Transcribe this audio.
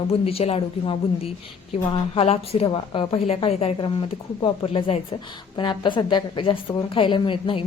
बुंदीचे लाडू किंवा बुंदी किंवा हा लापसी रवा पहिल्या काळी कार्यक्रमामध्ये खूप वापरलं जायचं, पण आता सध्या जास्त करून खायला मिळत नाही.